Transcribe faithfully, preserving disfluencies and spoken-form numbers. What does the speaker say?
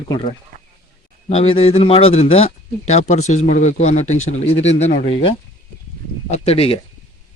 ಇಟ್ಕೊಂಡ್ರೆ ನಾವು ಇದು ಇದನ್ನ ಮಾಡೋದ್ರಿಂದ ಟ್ಯಾಪರ್ಸ್ ಯೂಸ್ ಮಾಡಬೇಕು ಅನ್ನೋ ಟೆನ್ಷನ್ ಇಲ್ಲ. ಇದರಿಂದ ನೋಡ್ರಿ, ಈಗ ಹತ್ತಡಿಗೆ.